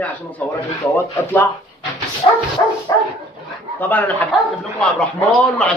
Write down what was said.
عشان اصورك انت اهوت. اطلع. طبعا أنا حبيت أجيب لكم عبد الرحمن.